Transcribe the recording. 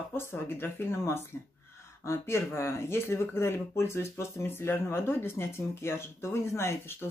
Вопросы о гидрофильном масле. Первое. Если вы когда-либо пользовались просто мицеллярной водой для снятия макияжа, то вы не знаете, что